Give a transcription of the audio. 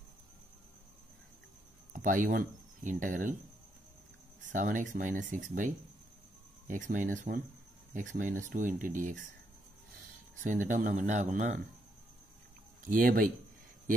அப்போ I1 integral 7x minus 6 by x minus 1 x minus 2 into dx. So இந்த term நம்ம என்ன ஆகும்னா, ஏ பை.